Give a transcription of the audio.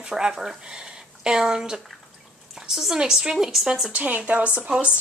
Forever. And this was an extremely expensive tank that was supposed